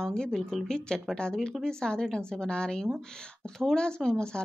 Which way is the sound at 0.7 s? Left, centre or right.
Centre.